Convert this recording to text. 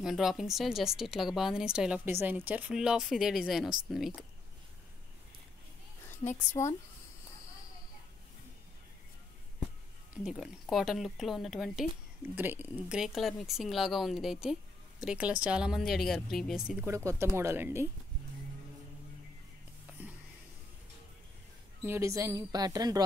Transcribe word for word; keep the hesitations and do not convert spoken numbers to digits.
Dropping style just ఇట్లా bandhani style of design ఇచ్చారు. Full of ఇదే డిజైన్ వస్తుంది మీకు. నెక్స్ట్ వన్ ఇదిగోండి, కాటన్ లుక్లో ఉన్నటువంటి grey grey colour mixing లాగా ఉంది ఇదైతే. గ్రే కలర్స్ చాలామంది అడిగారు ప్రీవియస్. ఇది కూడా కొత్త మోడల్ అండి. New design, new pattern.